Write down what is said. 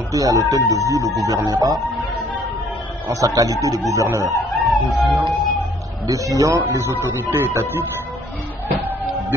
À l'hôtel de ville au gouvernorat en sa qualité de gouverneur, défiant les autorités étatiques.